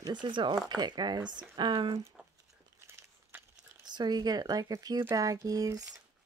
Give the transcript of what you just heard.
This is an old kit, guys. So you get like a few baggies.